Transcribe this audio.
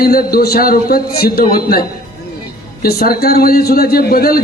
दोषारोपित सिद्ध होत नाही. हे सरकारमध्ये सुद्धा जे बदल.